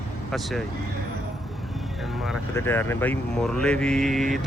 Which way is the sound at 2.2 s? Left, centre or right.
Centre.